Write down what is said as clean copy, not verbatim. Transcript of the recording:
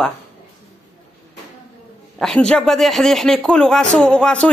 Aḥenja ad iraḥ di l'école, u ɣas.